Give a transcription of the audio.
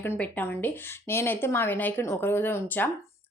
పెట్టామండి. నేనైతే మా వినాయకుడిని ఒకరోజే ఉంచా.